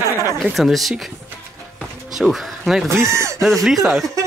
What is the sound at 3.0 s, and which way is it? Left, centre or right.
Speech, right.